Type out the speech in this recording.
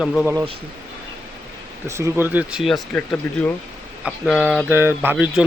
আমরাও ভালো আছি। তো শুরু করে দিচ্ছি আজকে একটা ভিডিও আপনাদের ভাবির জন্য।